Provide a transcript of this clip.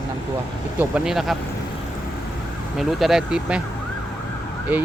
นำตัวจบวันนี้แล้วครับ ไม่รู้จะได้ทิปไหม